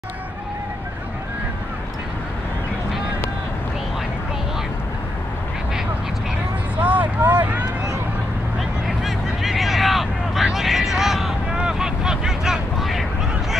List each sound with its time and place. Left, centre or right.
6.8 s vehicle: right
8.8 s vehicle: centre